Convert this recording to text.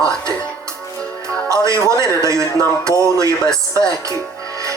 Мати. Але й вони не дають нам повної безпеки.